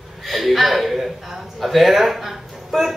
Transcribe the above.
ยืมไม่ได้ยืมไม่ได้ เอาเพลงนะ ปึ๊ด